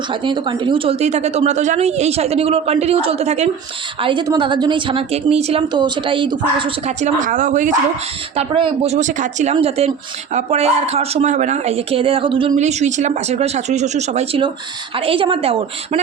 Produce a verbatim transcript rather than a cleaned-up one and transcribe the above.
শয়তানি তো কন্টিনিউ চলতেই থাকে, তোমরা তো জানোই এই শয়তানিগুলো কন্টিনিউ চলতে থাকে। আর এই যে তোমার দাদার জন্য এই ছানার কেক নিয়েছিলাম, তো সেটা এই দুপুরে বসে বসে খাচ্ছিলাম, খাওয়া দাওয়া হয়ে গেছিলো, তারপরে বসে বসে খাচ্ছিলাম যাতে পরে আর খাওয়ার সময় হবে না। এই যে খেয়ে দিয়ে দেখো দুজন মিলেই শুয়েছিলাম, পাশের ঘরে শাশুড়ি শ্বশুর সবাই ছিল। আর এই যে আমার দেওর, মানে।